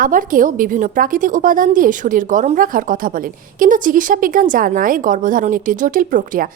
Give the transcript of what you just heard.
আবার কেউ বিভিন্ন প্রাকৃতিক উপাদান দিয়ে শরীর গরম রাখার কথা বলেন। কিন্তু চিকিৎসা বিজ্ঞান জানায় গর্ভধারণ একটি জটিল প্রক্রিয়া।